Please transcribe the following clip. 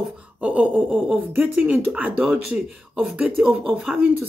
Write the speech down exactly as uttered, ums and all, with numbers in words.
of, of, of getting into adultery, of getting of, of having to